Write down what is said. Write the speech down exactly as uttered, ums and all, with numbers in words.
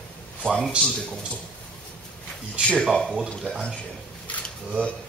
防治的工作，以确保国土的安全和。